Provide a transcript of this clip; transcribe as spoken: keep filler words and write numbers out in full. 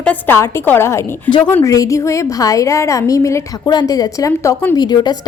স্টার্টই করা হয়নি। যখন রেডি হয়ে ভাইরা আর আমি মিলে ঠাকুর আনতে যাচ্ছিলাম, তখন ভিডিওটা।